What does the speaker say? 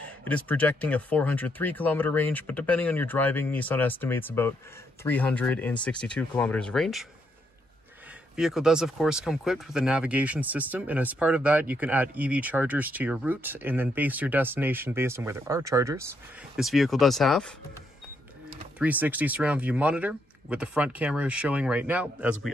It is projecting a 403 kilometer range, but depending on your driving, Nissan estimates about 362 kilometers of range. Vehicle does, of course, come equipped with a navigation system, and as part of that, you can add EV chargers to your route and then base your destination based on where there are chargers. This vehicle does have 360 surround view monitor with the front camera showing right now as we